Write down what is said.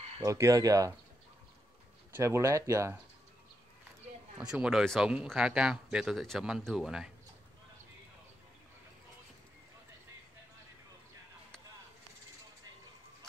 Rồi kia kìa, Chevrolet kìa. Nói chung là đời sống cũng khá cao. Bây giờ tôi sẽ chấm ăn thử ở này.